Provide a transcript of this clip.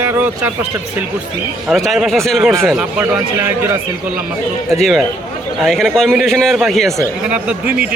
আরো 4-5টা সেল করছি। আরো 4-5টা সেল করছেন। লাভবার্ড আনছিলাম এক জোড়া, সেল করলাম মাত্র। জি ভাই, আর এখানে কয় মিউটেশনের পাখি আছে? এখানে আপনার 2 মিনিট।